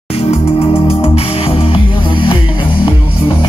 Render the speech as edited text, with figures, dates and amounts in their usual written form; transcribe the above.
Dieną, kai mes vėl.